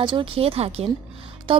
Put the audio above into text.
গাজর খেয়ে থাকেন।